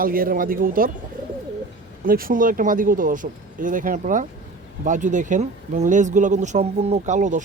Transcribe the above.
গিয়ারের মাদি কবুতর, অনেক সুন্দর একটা মাদি কবুতর দর্শক। এই যে দেখেন আপনারা বাজু দেখেন এবং লেজগুলো কিন্তু সম্পূর্ণ কালো দর্শক।